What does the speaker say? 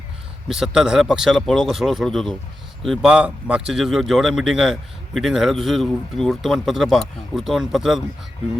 मी सत्ताधाऱ्या पक्षाला पळो का सरळ सोडत होतो. तुम्ही पहा, मागच्या जेवढ्या मिटिंग आहे, मिटिंग झाल्या दुसरी तुम्ही वर्तमानपत्र पहा, वर्तमानपत्रात.